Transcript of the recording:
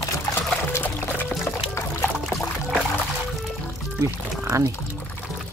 Wih, apaan nih?